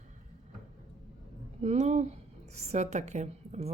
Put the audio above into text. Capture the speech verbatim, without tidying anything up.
Ну, все-таки.